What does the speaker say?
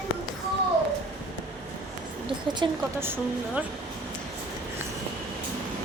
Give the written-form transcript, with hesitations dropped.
দেখেছেন কত সুন্দর।